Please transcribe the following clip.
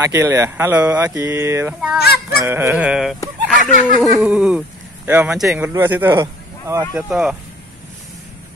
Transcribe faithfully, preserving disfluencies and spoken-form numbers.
Akil ya. Halo Akil. Halo. Aduh. Yo mancing berdua situ. Awas jatuh.